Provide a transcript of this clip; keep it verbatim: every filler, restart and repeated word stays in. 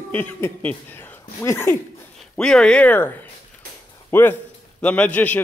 we, we are here with the magician.